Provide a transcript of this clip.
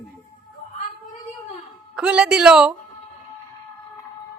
খুলে দিল।